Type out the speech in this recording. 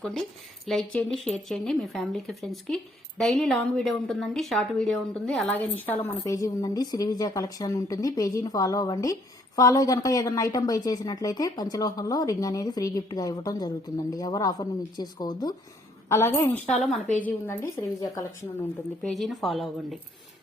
Like చేయండి, share చేయండి మీ ఫ్యామిలీకి, ఫ్రెండ్స్కి. Daily long video ఉంటుందండి, షార్ట్ వీడియో ఉంటుంది. అలాగే ఇన్స్టాలో మన పేజీ ఉందండి, శ్రీ విజయ కలెక్షన్ అని ఉంటుంది. పేజీని ఫాలో అవ్వండి. ఫాలో కనుక ఏదైనా ఐటమ్ బై చేసినట్లయితే పంచలోహంలో రింగ్ అనేది ఫ్రీ గిఫ్ట్గా ఇవ్వడం జరుగుతుందండి. ఎవరు ఆఫర్ని మిస్ చేసుకోవద్దు. అలాగే ఇన్స్టాలో మన పేజీ ఉందండి, శ్రీ విజయ కలెక్షన్ అని ఉంటుంది. పేజీని ఫాలో అవ్వండి.